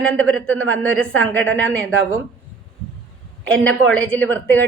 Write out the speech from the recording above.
തിരുവനന്തപുരത്ത് നിന്ന് വന്നൊരു സംഘടനാ നേതാവും എന്നെ കോളേജിൽ വൃത്തികേട്.